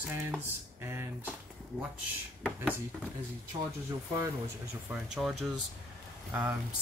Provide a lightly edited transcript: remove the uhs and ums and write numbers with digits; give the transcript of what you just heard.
Hands and watch as he charges your phone, or as your phone charges.